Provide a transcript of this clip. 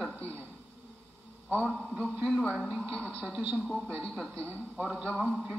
करती है और जो फील्ड वाइंडिंग के एक्साइटेशन को वेरी करते हैं। और जब हम फील्ड